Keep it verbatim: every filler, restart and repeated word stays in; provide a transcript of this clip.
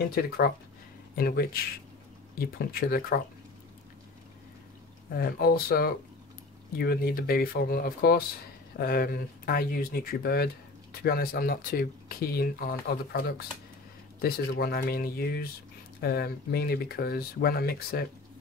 Into the crop in which you puncture the crop. Um, also, you will need the baby formula, of course. Um, I use Nutribird. To be honest, I'm not too keen on other products. This is the one I mainly use, um, mainly because when I mix it,